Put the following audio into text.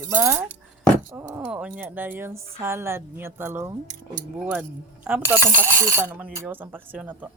Diba? Oh, unya dayon salad nga talong ug buwad. Amo to atong paksiw pa naman gigawas ang paksiw na to.